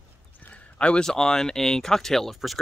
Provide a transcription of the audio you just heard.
I was on a cocktail of prescription.